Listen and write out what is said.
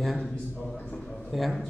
Ja. Missbrauch einfach. Ja.